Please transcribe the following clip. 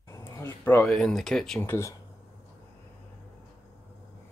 I just brought it in the kitchen because